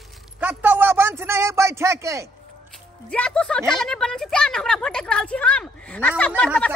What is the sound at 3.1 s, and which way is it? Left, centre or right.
A woman's voice, centre.